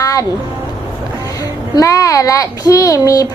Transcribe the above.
ร แม่และพี่มี